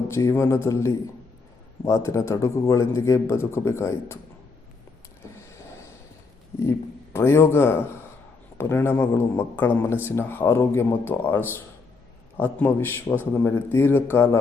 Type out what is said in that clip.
ಜೀವನದಲ್ಲಿ ಮಾತಿನ ತೊಡಕುಗಳೊಂದಿಗೆ ಬದುಕಬೇಕಾಯಿತು. ಈ ಪ್ರಯೋಗ ಪರಿಣಾಮಗಳು ಮಕ್ಕಳ ಮನಸ್ಸಿನ ಆರೋಗ್ಯ ಮತ್ತು ಆತ್ಮವಿಶ್ವಾಸದ ಮೇಲೆ ದೀರ್ಘಕಾಲ.